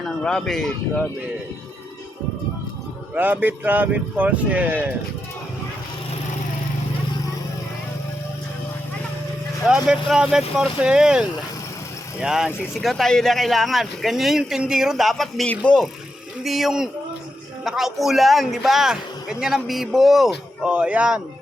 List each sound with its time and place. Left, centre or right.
0.0 s speech: centre
3.2 s speech: right
9.6 s a man's voice: centre
15.4 s speech: centre
16.4 s a man's voice: centre
20.7 s speech: centre